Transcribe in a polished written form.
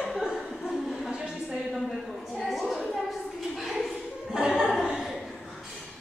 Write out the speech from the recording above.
А чашки стояли там до этого. Чашки там уже сгребались.